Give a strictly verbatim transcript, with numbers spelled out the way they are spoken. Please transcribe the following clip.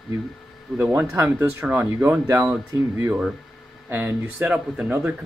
You, the one time it does turn on, you go and download TeamViewer, and you set up with another